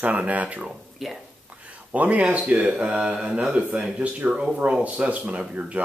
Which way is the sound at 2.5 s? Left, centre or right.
Centre.